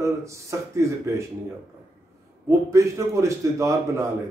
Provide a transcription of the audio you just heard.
सख्ती से पेश नहीं आता। वो पेशेंट को रिश्तेदार बना लेता।